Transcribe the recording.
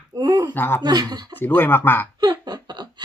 นะครับ สิรวยมากๆ